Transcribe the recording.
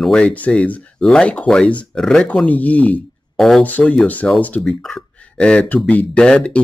Where it says, "Likewise reckon ye also yourselves to be dead.